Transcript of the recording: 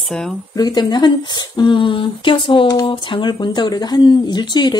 그렇기 때문에 껴서 장을 본다 그래도 한 일주일에.